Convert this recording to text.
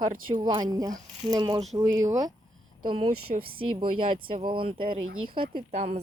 Харчування неможливе, тому що всі бояться волонтери їхати там.